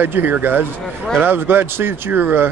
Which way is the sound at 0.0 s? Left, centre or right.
Right.